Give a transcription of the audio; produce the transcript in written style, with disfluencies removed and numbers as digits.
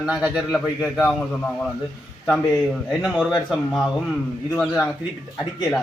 நான் கச்சேரியில் போய் கேட்க அவங்க சொன்னாங்க வந்து, தம்பி இன்னும் ஒரு வருஷம் ஆகும், இது வந்து நாங்கள் திருப்பி அடிக்கல.